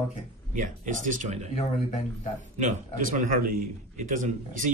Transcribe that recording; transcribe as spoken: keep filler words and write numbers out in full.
Okay. Yeah, it's this joint. You don't really bend that. No, this one hardly. It doesn't. You see.